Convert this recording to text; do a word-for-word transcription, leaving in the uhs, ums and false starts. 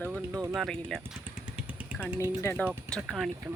ഉണ്ടോയെന്നറിയില്ല. കണ്ണിന്റെ ഡോക്ടറെ കാണിക്കണം.